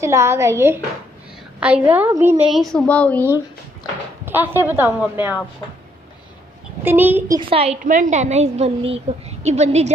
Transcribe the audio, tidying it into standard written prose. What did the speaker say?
चला गए ये आइज़ा, अभी नहीं सुबह हुई, कैसे बताऊँ अब मैं आपको। इतनी एक्साइटमेंट है ना इस बंदी को, ये बंदी।